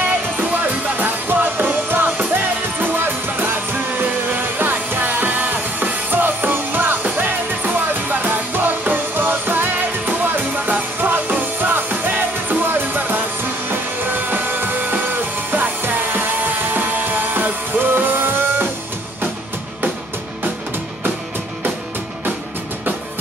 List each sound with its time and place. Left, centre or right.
0.1 s music: right